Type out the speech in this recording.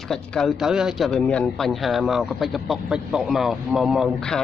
ឆ្កាច់ឆ្កូវទៅហើយ ចាំវាមានបញ្ហាមកកប៉ិចកប៉ុកប៉ិចប៉ុកមករំខាន។